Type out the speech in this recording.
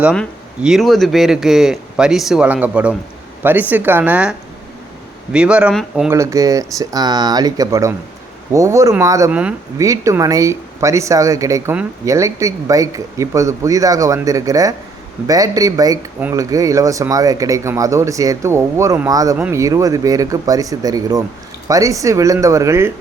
மாதம் 20 பேருக்கு பரிசு வழங்கப்படும். பரிசுக்கான விவரம் உங்களுக்கு அளிக்கப்படும். ஒவ்வொரு மாதமும் வீட்டு மனை பரிசாக கிடைக்கும். எலக்ட்ரிக் பைக், இப்போது புதிதாக வந்திருக்கிற பேட்டரி பைக் உங்களுக்கு இலவசமாக கிடைக்கும். அதோடு சேர்த்து ஒவ்வொரு மாதமும் 20 பேருக்கு பரிசு தருகிறோம். பரிசு விழுந்தவர்கள்.